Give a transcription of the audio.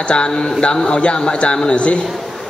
อาจารย์ดำเอาย่ามพระอาจารย์มาหน่อยสิ